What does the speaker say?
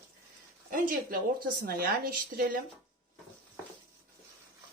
Öncelikle ortasına yerleştirelim.